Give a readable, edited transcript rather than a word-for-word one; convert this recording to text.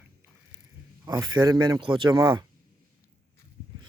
Aferin benim kocama.